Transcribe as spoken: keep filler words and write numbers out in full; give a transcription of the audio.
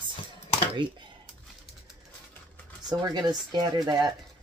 Right. So we're gonna scatter that.